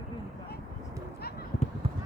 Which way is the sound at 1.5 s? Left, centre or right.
Left.